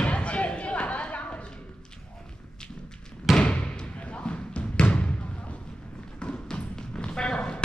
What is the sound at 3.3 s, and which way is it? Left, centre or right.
Basketball bounce, left.